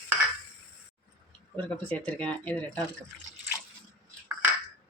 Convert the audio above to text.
ஒரு கப்பு சேர்த்துருக்கேன். இது ரெண்டாவது கப்பு.